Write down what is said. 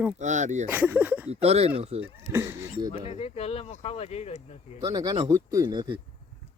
આ રે ઈ તરે નો છે બે દાડા. મને તો એક હલ્લામાં ખાવા જઈડો જ નથી. તને કાના હુજતુંય નથી.